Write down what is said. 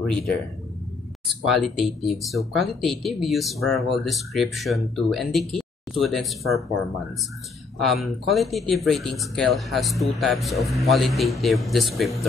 Reader. Qualitative. So qualitative use verbal description to indicate students' performance. Qualitative rating scale has two types of qualitative descriptor.